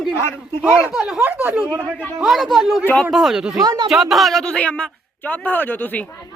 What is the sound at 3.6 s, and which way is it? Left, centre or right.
Speech, right.